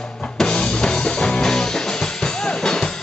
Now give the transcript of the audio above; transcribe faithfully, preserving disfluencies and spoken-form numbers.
(no speech)